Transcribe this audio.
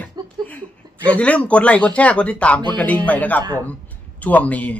ก็อย่าลืมกดไลค์กดแชร์กดติดตามกดกระดิ่งไปนะครับผม ช่วงนี้